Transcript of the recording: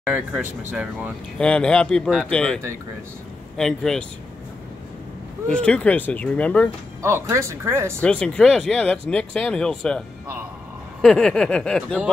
Merry Christmas, everyone. And happy birthday. Happy birthday, Chris. And Chris. There's two Chris's, remember? Oh, Chris and Chris. Chris and Chris, yeah, that's Nick's and Hillseth. Aw. They're